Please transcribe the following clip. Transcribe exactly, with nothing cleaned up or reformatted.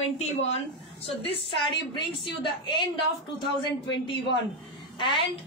Twenty-one. So this sari brings you the end of two thousand twenty-one and.